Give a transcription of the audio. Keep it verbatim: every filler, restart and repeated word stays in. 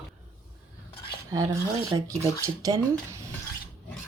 பாருங்க, இறக்கி வச்சுட்டேன்.